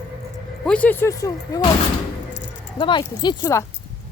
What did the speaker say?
Ось, ось, ось, ось, його. Давайте, йдіть сюди.